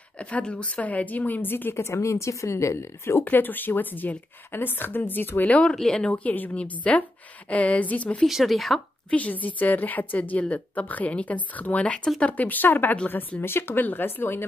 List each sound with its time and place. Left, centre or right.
0.2 s a woman's voice: centre; by 1.8 s left
1.8 s speech: left
3.3 s a woman's voice: left
5.5 s a woman's voice: left
6.1 s a woman's voice: left
8.3 s speech: centre
9.1 s a woman's voice: left